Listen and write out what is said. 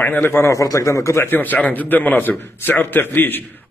ألف. أنا وفرت لك القطعتين بسعرهن جدا مناسب، سعر تفليش.